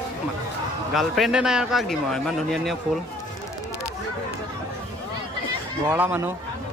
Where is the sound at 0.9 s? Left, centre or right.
Centre.